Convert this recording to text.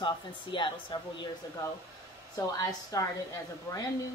Off in Seattle several years ago. So I started as a brand new